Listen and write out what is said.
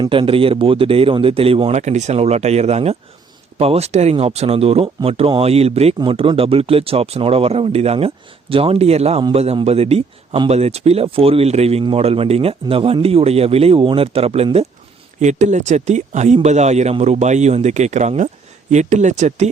Front and rear both tyre வந்து தெளிவான கண்டிஷனில் உள்ள டயர் தாங்க. Power steering option வந்து வரும் மற்றும் ஆயில் பிரேக் மற்றும் டபுள் கிளச் ஆப்ஷனோட வர்ற வண்டி தாங்க. ஜாண்டியரில் 50 50D 50 ஹெச்பியில் 4 wheel driving model வண்டிங்க. இந்த வண்டியுடைய விலை ஓனர் தரப்புலேருந்து 8,50,000 ரூபாய் வந்து கேட்குறாங்க. 8 லட்சத்தி